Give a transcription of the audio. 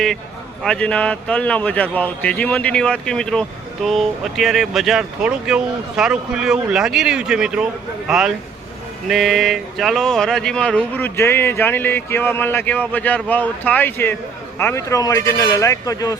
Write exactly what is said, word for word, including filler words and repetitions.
આજના તલના બજાર ભાવ. તેજી મંદીની વાત કરીએ મિત્રો, તો અત્યારે બજાર થોડુંક એવું સારું ખુલ્યું એવું લાગી રહ્યું છે મિત્રો હાલ. ને ચાલો, હરાજીમાં રૂબરૂ જઈને જાણી લઈએ કેવા માલના કેવા બજાર ભાવ થાય છે. હા મિત્રો, અમારી ચેનલને લાઈક કરજો.